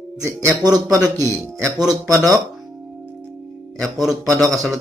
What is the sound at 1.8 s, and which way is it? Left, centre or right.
Speech, centre.